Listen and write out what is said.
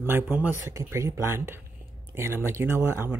My room was looking pretty bland, and I'm like, you know what? I want